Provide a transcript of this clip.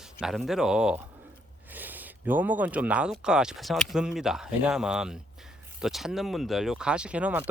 나름대로 묘목은 좀 놔둘까 싶은 생각도 듭니다. 왜냐하면 또 찾는 분들 요 가식해 놓으면 또.